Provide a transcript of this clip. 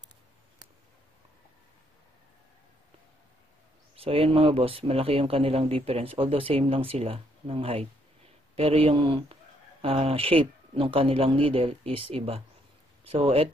So ayan mga boss, malaki yung kanilang difference. Although same lang sila ng height. Pero yung shape ng kanilang needle is iba. So